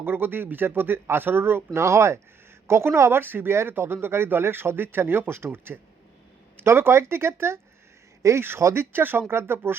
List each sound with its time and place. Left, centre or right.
0.0 s speech: right
1.8 s speech: right